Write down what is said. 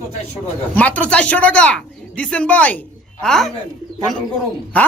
মাত্র 400 টাকা দিচ্ছেন ভাই। হ্যাঁ। হ্যাঁ।